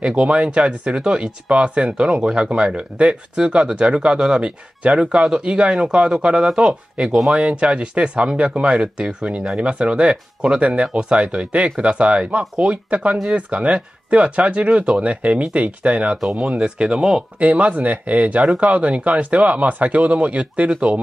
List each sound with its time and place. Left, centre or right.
0.0 s speech: right
17.4 s speech: right